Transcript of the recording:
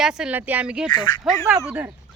असेल ना ती आम्ही घेतो. हो बाबू, धर.